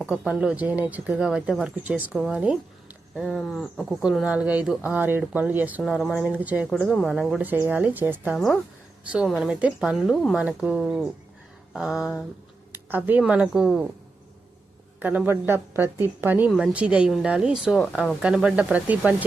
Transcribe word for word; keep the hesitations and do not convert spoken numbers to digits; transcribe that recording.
ఒక పనిలో జాయిన్ అయ్యి చక్కగా అయితే వర్క్ చేసుకోవాలి. ఒక్కొక్కరు నాలుగు ఐదు ఆరు ఏడు పనులు చేస్తున్నారు. మనం ఎందుకు చేయకూడదు? మనం కూడా చేయాలి, చేస్తాము. సో మనమైతే పనులు మనకు అవి మనకు కనబడ్డ ప్రతి పని మంచిది అయి ఉండాలి. సో కనబడ్డ ప్రతి పని.